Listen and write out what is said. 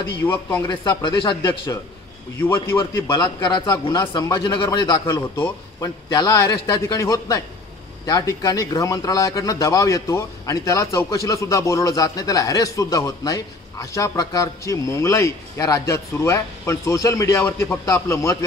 युवक काँग्रेसचा प्रदेशाध्यक्ष युवतीवरती बलात्काराचा गुन्हा संभाजीनगरमध्ये दाखल होतो, पण त्याला अरेस्ट त्या ठिकाणी होत नाही. त्या ठिकाणी गृहमंत्रालयाकडनं दबाव येतो आणि त्याला चौकशीला सुद्धा बोलवलं जात नाही, त्याला अरेस्ट सुद्धा होत नाही. अशा प्रकारची मोंगलाई या राज्यात सुरू आहे. पण सोशल मीडियावरती फक्त आपलं मत.